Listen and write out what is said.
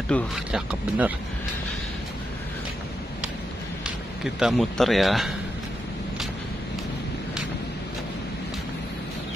Aduh, cakep bener. Kita muter ya.